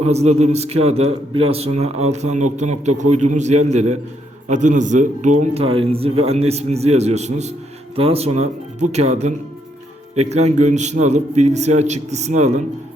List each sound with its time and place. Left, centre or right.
0.1 s a man's voice: right